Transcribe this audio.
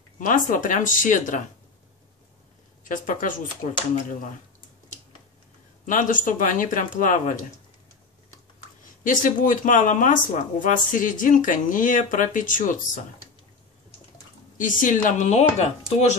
Масло прям щедро. Сейчас покажу, сколько налила. Надо, чтобы они прям плавали. Если будет мало масла, у вас серединка не пропечется. И сильно много тоже.